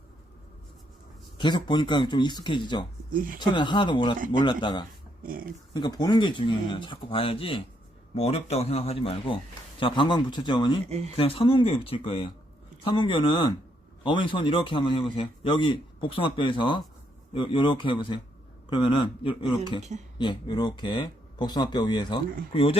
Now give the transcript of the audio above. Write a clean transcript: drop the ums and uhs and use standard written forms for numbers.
계속 보니까 좀 익숙해지죠? 예. 처음에 하나도 몰랐다가. 예. 그러니까 보는 게 중요해요. 자꾸 봐야지 뭐 어렵다고 생각하지 말고. 자, 방광 붙였죠, 어머니? 예. 그다음 삼음교 붙일 거예요. 삼음교는 어머니 손 이렇게 한번 해보세요. 여기 복숭아뼈에서 요렇게 해보세요. 그러면은 요렇게. 이렇게? 예, 요렇게 복숭아뼈 위에서. 그리고 요